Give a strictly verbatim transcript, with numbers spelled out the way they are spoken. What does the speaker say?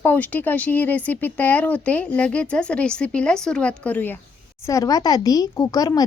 पौष्टिक अशी ही रेसिपी तयार होते. लगेचच रेसिपीला सुरुवात करूया. सर्वात आधी कुकरमध्ये.